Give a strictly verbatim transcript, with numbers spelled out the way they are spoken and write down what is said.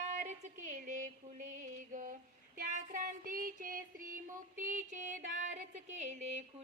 दारच केले खुले ग. त्या क्रांतीचे स्त्रीमुक्तीचे दारच केले खुले.